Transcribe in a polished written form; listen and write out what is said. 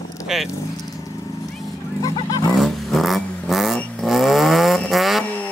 Okay.